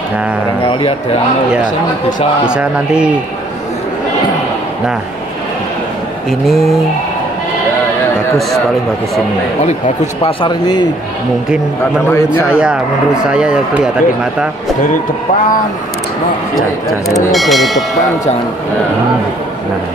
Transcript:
Nah, barangkali ada yang mau ya, pesen bisa. Bisa nanti. Nah, ini bagus, paling bagus ini. Paling bagus pasar ini. Mungkin menurut saya ya kelihatan di mata. Dari depan. Dari depan jangan. Nah.